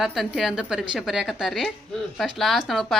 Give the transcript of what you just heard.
ಅಂತೇಳಿ ಅಂದು ಪರೀಕ್ಷೆ ಬರ್ಯಾಕತ್ತಾರ್ರಿ. ಫಸ್ಟ್ ಕ್ಲಾಸ್ ನೋಡಪ್ಪ.